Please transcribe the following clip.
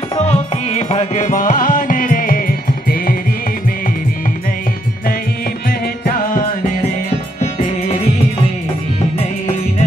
तो की भगवान रे, तेरी मेरी नई नई पहचान रे, तेरी मेरी नई।